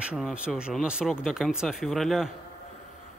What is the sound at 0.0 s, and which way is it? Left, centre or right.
Speech, centre.